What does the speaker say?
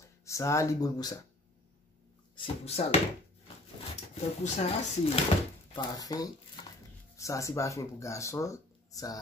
Sa a li bon pou sa. Se pou sa l bon. Tankou sa a se pafen. Sa a se pafen pou gason. Sa.